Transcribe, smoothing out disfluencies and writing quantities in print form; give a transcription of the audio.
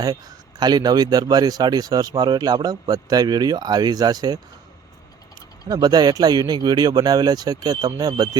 ખાલી નવી દરબારી સાડી સર્ચ મારો એટલે આપણા બધા વિડીયો આવી જશે. અને બધા એટલા યુનિક વિડીયો બનાવેલા છે કે તમને બધી.